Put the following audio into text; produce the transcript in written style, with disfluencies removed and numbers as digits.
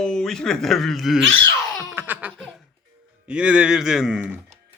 Yine devrildi. Yine devirdin.